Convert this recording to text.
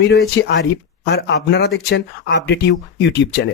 আমি রয়েছি আরিফ, আর আপনারা দেখছেন update you YouTube channel.